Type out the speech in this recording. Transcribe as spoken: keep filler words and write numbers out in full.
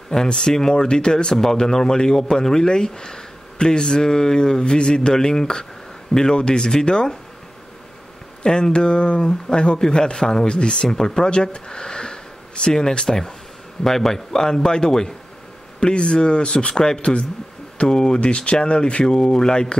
And see more details about the normally open relay, please uh, visit the link below this video. And uh, I hope you had fun with this simple project. See you next time. Bye bye. And by the way, please uh, subscribe to, to this channel if you like.